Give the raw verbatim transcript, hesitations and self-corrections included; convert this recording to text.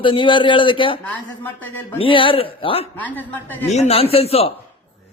ಅಂತ ನೀವ್ಯಾರು ಹೇಳೋದಕ್ಕೆ? ನಾನ್ಸೆನ್ಸ್ ಮಾಡ್ತಾ ಇದೆಯಾ? ನೀ ಯಾರು ಆ? ನಾನ್ಸೆನ್ಸ್ ಮಾಡ್ತಾ ಇದೆಯಾ? ನೀನ್ ನಾನ್ಸೆನ್ಸು.